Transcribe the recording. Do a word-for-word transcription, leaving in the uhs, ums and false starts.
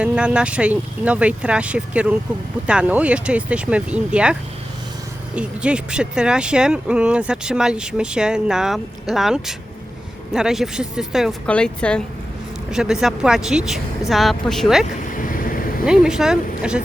Na naszej nowej trasie w kierunku Bhutanu. Jeszcze jesteśmy w Indiach i gdzieś przy trasie mm, zatrzymaliśmy się na lunch. Na razie wszyscy stoją w kolejce, żeby zapłacić za posiłek. No i myślę, że